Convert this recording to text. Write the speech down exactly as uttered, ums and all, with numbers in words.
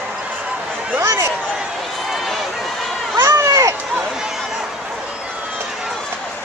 Run it! Run it!